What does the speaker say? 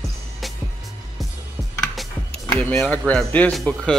Yeah, man, I grabbed this because